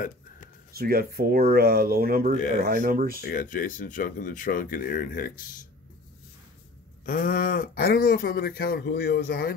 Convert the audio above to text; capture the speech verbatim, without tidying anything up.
So you got four uh, low numbers Yes. or high numbers? I got Jason Junk in the Trunk and Aaron Hicks. Uh, I don't know if I'm going to count Julio as a high